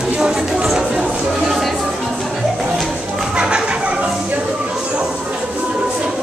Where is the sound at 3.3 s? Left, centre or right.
Centre.